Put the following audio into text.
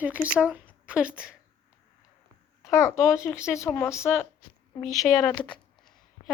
Türkistan pırt. Tamam, Doğu Türkistan hiç olmazsa bir işe yaradık.